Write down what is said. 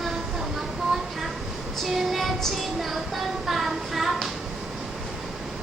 สมโพธิครับ ชื่อเล่นชื่อน้องต้นปาล์มครับ